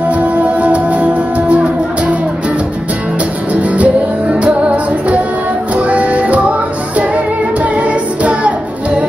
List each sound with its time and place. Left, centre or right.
0.1 s music: right
3.7 s music: right
5.8 s music: right
7.7 s music: right